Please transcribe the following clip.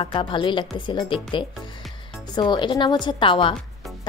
ফাঁকা, ভালোই লাগতেছিল দেখতে। সো এটার নাম হচ্ছে তাওয়া।